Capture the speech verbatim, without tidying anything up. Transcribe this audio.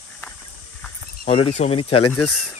Already so many challenges.